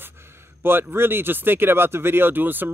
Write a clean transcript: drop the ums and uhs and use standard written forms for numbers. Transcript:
But really just thinking about the video, doing some